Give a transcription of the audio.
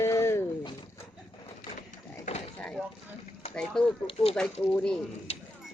อ ใช่ใช่ใช่ ใส่ตู้กูไก่ตูนี่